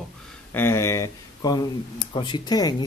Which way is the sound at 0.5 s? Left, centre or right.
Centre.